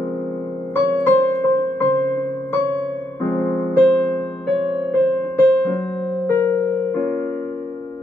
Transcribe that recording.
(no speech)